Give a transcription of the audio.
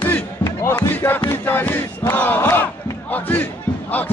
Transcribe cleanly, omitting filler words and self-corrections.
Anticapitaliste, ah, anti.